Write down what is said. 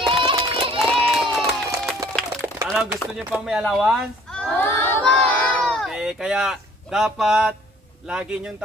Ano, gusto niyo pang may allowance? Opo! Okay, kaya dapat lagi niyong